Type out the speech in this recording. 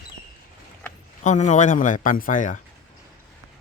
อ้าวนั่นเอาไว้ทำอะไร ปั่นไฟเหรอ?